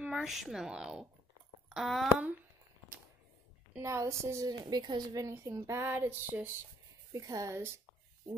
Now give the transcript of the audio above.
Marshmallow. Now this isn't because of anything bad, it's just because